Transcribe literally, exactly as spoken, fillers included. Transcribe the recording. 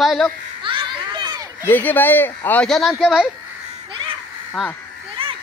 भाई लोग देखिए भाई, और क्या नाम क्या भाई? हाँ।